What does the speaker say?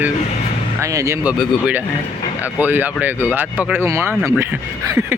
અહીંયા જેમ્બા ભેગું પડ્યા હે. આ કોઈ આપણે હાથ પકડે એવું માણસ ને હમણાં.